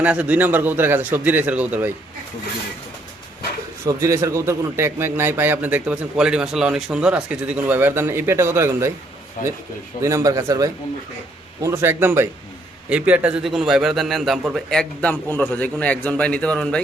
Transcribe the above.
এখানে আছে 2 নাম্বার কবুতরের কাছে সবজি রেসের কবুতর ভাই। সবজি রেসের কবুতর, কোনো ট্যাক ম্যাক নাই পাই, আপনি দেখতে পাচ্ছেন কোয়ালিটি মাশাআল্লাহ অনেক সুন্দর। আজকে যদি কোনো ভাই দেন এই পেয়ারটা কত রাখবেন ভাই? 2 নাম্বার কাছার ভাই 1500 একদম ভাই। এই পেয়ারটা যদি কোনো ভাই দান নেন দাম পড়বে একদম 1500, যে কোনো একজন ভাই নিতে পারবেন ভাই।